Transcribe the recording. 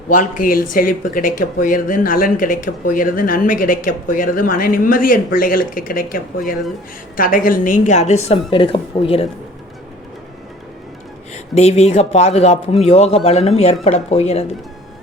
வாழ்க்கையில் செழிப்பு கிடைக்கப் போகிறது, நலன் கிடைக்கப் போகிறது, நன்மை கிடைக்கப் போகிறது, மன நிம்மதி என் பிள்ளைகளுக்கு கிடைக்கப் போகிறது, தடைகள் நீங்கி அதிர்ஷ்டம் பெருகப் போகிறது, தெய்வீக பாதுகாப்பும் யோக பலனும் ஏற்பட போகிறது.